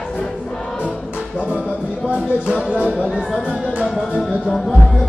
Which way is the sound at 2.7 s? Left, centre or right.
Right.